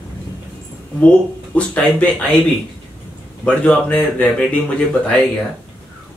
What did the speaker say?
वो उस टाइम पे आई भी, बट जो आपने रेमेडी मुझे बताया गया।